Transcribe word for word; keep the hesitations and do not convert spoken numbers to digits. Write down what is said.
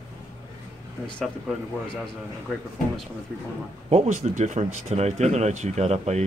It's tough to put into words. That was a, a great performance from the three-point line. What was the difference tonight? The other night you got up by